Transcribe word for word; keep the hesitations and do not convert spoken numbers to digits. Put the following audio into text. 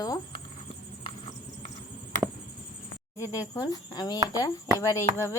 যে দেখুন, আমি এটা এবার এইভাবে।